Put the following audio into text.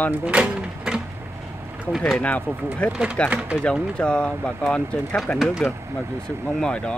Con cũng không thể nào phục vụ hết tất cả cây giống cho bà con trên khắp cả nước được, mặc dù sự mong mỏi đó.